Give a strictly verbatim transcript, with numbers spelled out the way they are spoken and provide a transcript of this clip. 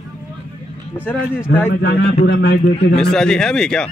मिश्रा जी घर में जाना है, पूरा मैच देख के जाना। मिश्रा जी है भी क्या?